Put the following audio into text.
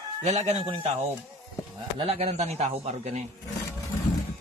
Lalaganan ko ning tahob. Lalaganan ta ning tahob, arog kani.